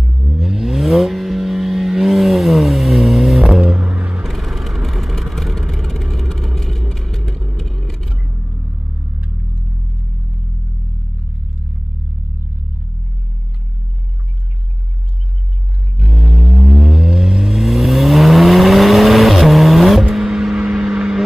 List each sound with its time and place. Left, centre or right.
0.1 s vehicle: centre
3.7 s vehicle: right
4.2 s vehicle: centre
8.3 s vehicle: right
16.0 s vehicle: centre